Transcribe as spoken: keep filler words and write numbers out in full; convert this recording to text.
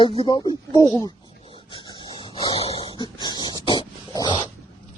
Boğulur.